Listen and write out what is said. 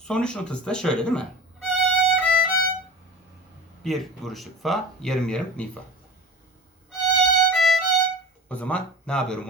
Son üç notası da şöyle, değil mi? Bir vuruşluk fa, yarım yarım mi fa. O zaman ne yapıyorum?